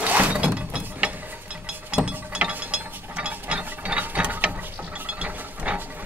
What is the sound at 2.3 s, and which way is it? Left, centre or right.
Mechanisms, right.